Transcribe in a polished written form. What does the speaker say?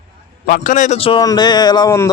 పక్కనైతే చూడండి ఎలా ఉందో.